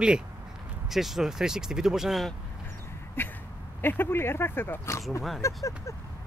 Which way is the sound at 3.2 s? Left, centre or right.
Left.